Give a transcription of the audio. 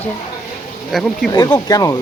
এখন কি এরকম কেন?